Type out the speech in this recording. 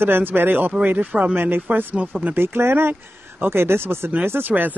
Residence where they operated from when they first moved from the big clinic. Okay, this was the nurse's residence.